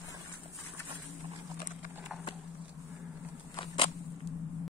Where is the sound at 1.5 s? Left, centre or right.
Left.